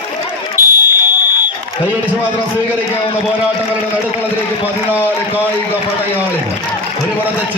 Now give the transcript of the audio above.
കൈയടിച്ച് മാത്രം സ്വീകരിക്കാവുന്ന പോരാട്ടങ്ങളുടെ നടുത്തളത്തിലേക്ക് 14 കായിക പടയാളികൾ. ഒരു പുറത്ത്.